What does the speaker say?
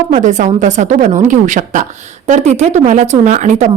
मध्ये जाऊन तसा तो बनवून घेऊ शकता. तर तिथे तुम्हाला चुना आणि तंबाखू.